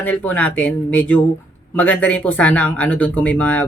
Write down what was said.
Po natin, medyo maganda rin po sana ang ano doon kung may mga